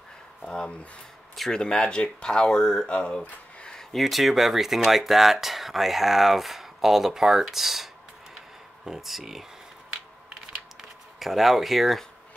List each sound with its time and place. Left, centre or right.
0.4 s speech: centre
3.9 s speech: centre
10.8 s speech: centre